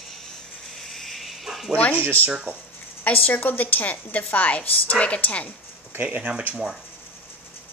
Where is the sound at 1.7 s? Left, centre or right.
Left.